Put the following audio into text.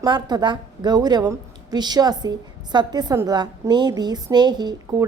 ആത്മാർത്ഥത, ഗൗരവം, വിശ്വാസി, സത്യസന്ധത, നീതി, സ്നേഹി.